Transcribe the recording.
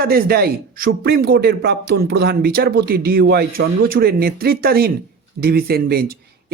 আদেশ দেয় সুপ্রিম কোর্টের প্রাক্তন প্রধান বিচারপতি DY চন্দ্রচূড়ের নেতৃত্বাধীন ডিভিশন বেঞ্চ।